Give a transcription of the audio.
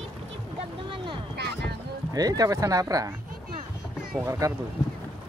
ओइ गाबाय थानाङाब्रा, हगारगारबो।